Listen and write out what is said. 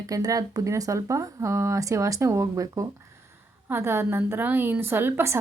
ಯಾಕೆಂದರೆ ಅದು ಪುದೀನ ಸ್ವಲ್ಪ ಹಸಿ ವಾಸನೆ ಹೋಗಬೇಕು. ಅದಾದ ನಂತರ ಇನ್ನು ಸ್ವಲ್ಪ.